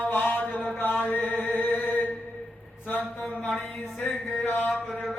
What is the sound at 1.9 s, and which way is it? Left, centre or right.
Mantra, left.